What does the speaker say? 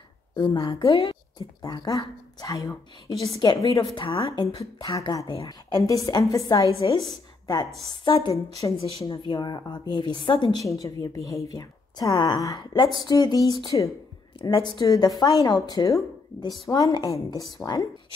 음악을 듣다가 자요. You just get rid of 다 and put 다가 there. And this emphasizes that sudden transition of your behavior, sudden change of your behavior. 자, let's do these two. Let's do the final two, this one and this one.